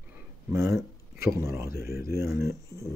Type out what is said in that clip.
Məni çox narahat eləyirdi. Yəni.